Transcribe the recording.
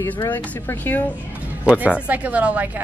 These were super cute. What's that? This is a little